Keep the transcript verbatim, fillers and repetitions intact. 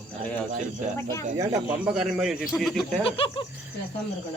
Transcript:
நிறையா வச்சிருக்க. ஏன்டா பம்பக்காரன் மாதிரி வச்சு இப்படி வச்சுக்கிட்டேன்? பேசாம இருக்கணும்.